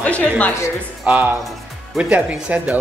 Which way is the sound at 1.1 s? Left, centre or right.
Right.